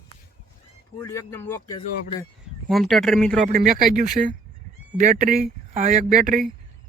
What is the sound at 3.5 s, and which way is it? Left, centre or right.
Speech, right.